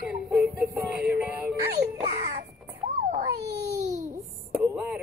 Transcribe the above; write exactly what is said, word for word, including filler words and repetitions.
Put the fire out. I love toys. The ladder.